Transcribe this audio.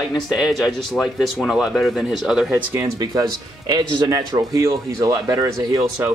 Likeness to Edge. I just like this one a lot better than his other head scans because Edge is a natural heel. He's a lot better as a heel, so.